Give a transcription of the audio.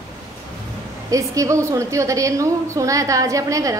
इसकी बहू सुनती हो तो रेनू सुना है तो आज अपने घर।